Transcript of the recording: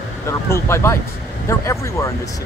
that are pulled by bikes. They're everywhere in this city.